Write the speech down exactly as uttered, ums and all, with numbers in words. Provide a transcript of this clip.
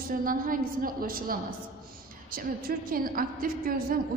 Sonuçlarından hangisine ulaşılamaz? Şimdi Türkiye'nin aktif gözlem